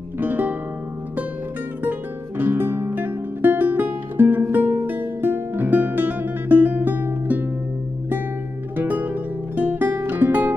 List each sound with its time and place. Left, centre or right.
0.2 s music: right
1.8 s music: right
8.7 s music: right